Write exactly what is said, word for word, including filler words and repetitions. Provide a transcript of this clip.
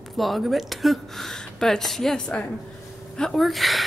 vlog a bit. But yes, I'm at work.